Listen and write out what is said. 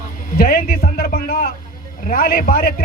జయంతి సందర్భంగా ర్యాలీ భారీ ఎత్తున.